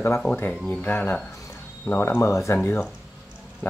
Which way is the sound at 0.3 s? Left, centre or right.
Left.